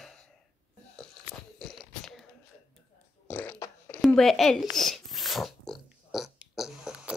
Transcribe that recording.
Somewhere else.